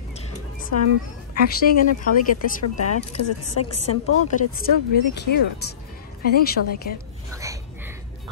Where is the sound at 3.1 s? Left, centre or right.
Left.